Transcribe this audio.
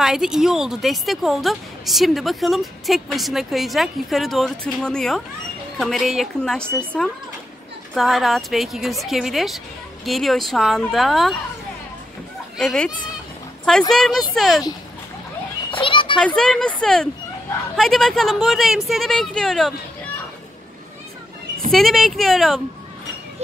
İyi oldu, destek oldu. Şimdi bakalım tek başına kayacak. Yukarı doğru tırmanıyor. Kamerayı yakınlaştırsam daha rahat belki gözükebilir. Geliyor şu anda. Evet. Hazır mısın? Hazır mısın? Hadi bakalım, buradayım. Seni bekliyorum. Seni bekliyorum.